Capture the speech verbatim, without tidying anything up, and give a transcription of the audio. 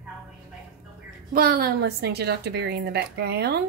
While I'm listening to Doctor Berry in the background,